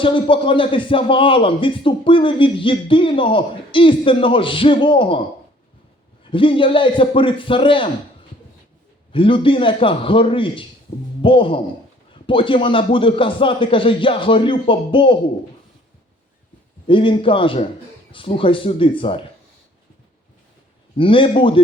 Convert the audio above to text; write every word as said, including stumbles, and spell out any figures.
Почали поклонятися Ваалам, відступили від єдиного, істинного, живого. Він являється перед царем. Людина, яка горить Богом. Потім вона буде казати, каже, я горю по Богу. І він каже, слухай сюди, цар. Не буде.